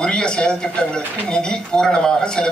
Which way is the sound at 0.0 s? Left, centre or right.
Left.